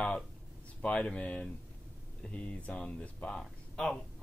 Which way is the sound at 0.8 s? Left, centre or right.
Centre.